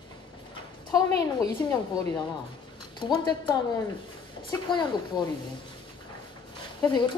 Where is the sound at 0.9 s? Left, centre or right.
Centre.